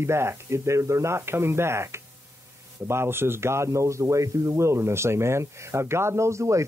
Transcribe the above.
Back. They're not coming back. The Bible says God knows the way through the wilderness. Amen. Now, God knows the way.